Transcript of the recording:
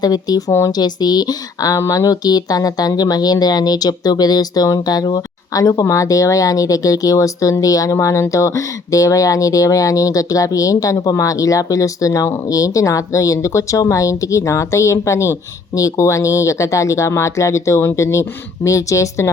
వ్యక్తి ఫోన్ చేసి మనుకి తన తండ్రి మహేంద్ర అని చెప్తూ బెదిరిస్తూ ఉంటారు. అనుపమ దేవయాని దగ్గరికి వస్తుంది అనుమానంతో. దేవయాని దేవయాని గట్టిగా, ఏంటి అనుపమ ఇలా పిలుస్తున్నావు, ఏంటి నాతో ఎందుకు వచ్చావు మా ఇంటికి, నాతో ఏం పని నీకు అని ఎగతాళిగా మాట్లాడుతూ ఉంటుంది. మీరు చేస్తున్న.